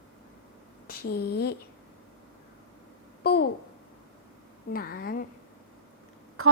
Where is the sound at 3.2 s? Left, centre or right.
Left.